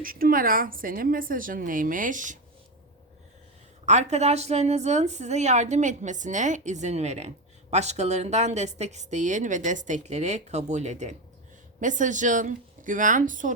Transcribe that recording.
3 numara, senin mesajın neymiş? Arkadaşlarınızın size yardım etmesine izin verin. Başkalarından destek isteyin ve destekleri kabul edin. Mesajın güven sorunu.